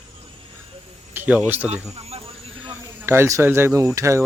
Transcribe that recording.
কি অবস্থা দেখুন, টাইলস ফাইলস একদম উঠে।